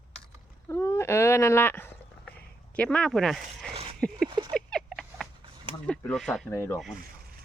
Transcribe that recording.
เออ นั่นละเก็บมาพุ่นน่ะ มันเป็นรสชาติจังไดดอกมัน